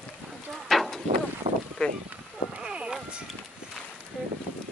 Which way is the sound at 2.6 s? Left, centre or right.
Centre.